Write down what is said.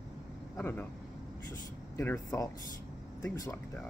I don't know. It's just inner thoughts, things like that.